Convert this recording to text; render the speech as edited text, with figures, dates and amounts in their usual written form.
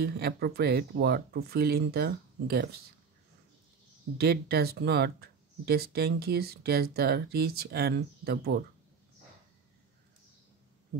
Appropriate word to fill in the gaps. Death does not distinguish dash the rich and the poor.